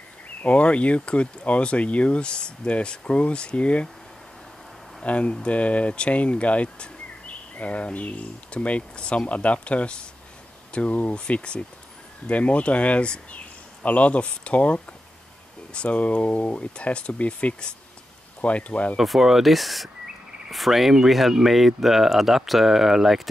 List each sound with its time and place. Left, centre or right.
0.4 s speech: left
5.0 s speech: left
18.9 s speech: centre